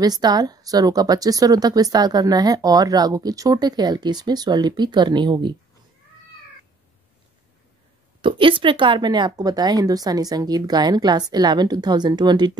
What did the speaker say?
विस्तार, स्वरों का 25 स्वरों तक विस्तार करना है और रागों के छोटे ख्याल की इसमें स्वरलिपि करनी होगी। तो इस प्रकार मैंने आपको बताया हिंदुस्तानी संगीत गायन क्लास 11 2022।